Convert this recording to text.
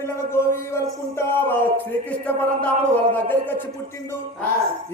గోవి అనుకుంటా శ్రీకృష్ణ పరంధాముడు వాళ్ళ దగ్గరికి వచ్చి పుట్టిండు.